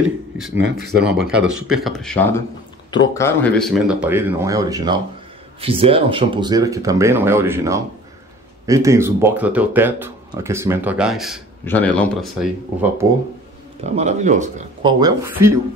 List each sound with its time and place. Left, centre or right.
0.6 s speech: right
1.0 s speech: centre
13.8 s speech: right